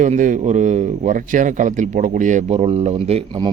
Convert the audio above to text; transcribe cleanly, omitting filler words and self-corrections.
வந்து ஒரு வறட்சியான காலத்தில் போடக்கூடிய போர்வெல்லில் வந்து நம்ம.